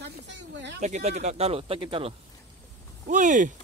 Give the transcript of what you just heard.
Take it, take it, Carlo, take it, Carlo. Wih.